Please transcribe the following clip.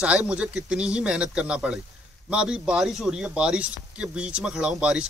चाहे मुझे कितनी ही मेहनत करना पड़े। मैं अभी बारिश हो रही है, बारिश के बीच में खड़ा हूँ, बारिश।